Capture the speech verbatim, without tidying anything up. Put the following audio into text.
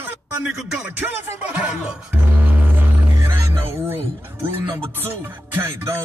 My nigga gonna kill him from behind. Hold up. It ain't no rule. Rule number two, can't throw.